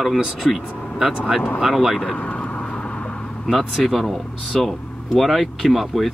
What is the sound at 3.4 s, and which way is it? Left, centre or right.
Speech, centre.